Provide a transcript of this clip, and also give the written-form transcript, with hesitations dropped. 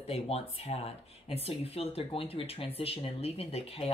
They once had. And so you feel that they're going through a transition and leaving the chaos.